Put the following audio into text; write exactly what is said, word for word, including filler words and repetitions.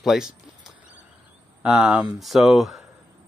Place. Um, so.